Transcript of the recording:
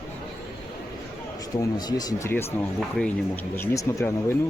Что у нас есть интересного в Украине можно даже, несмотря на войну.